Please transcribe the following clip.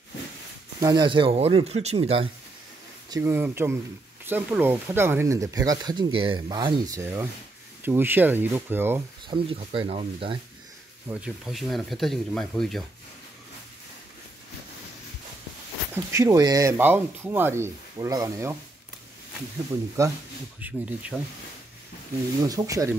안녕하세요. 오늘 풀치입니다. 지금 좀 샘플로 포장을 했는데 배가 터진 게 많이 있어요. 지금 우시알은 이렇고요. 3지 가까이 나옵니다. 지금 보시면 배 터진 게 좀 많이 보이죠. 9kg에 42마리 올라가네요. 해보니까 보시면 이렇죠. 이건 속시알입니다.